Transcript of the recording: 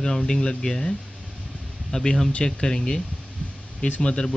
Grounding लग गया है। अभी हम चेक करेंगे इस मदरबोर्ड।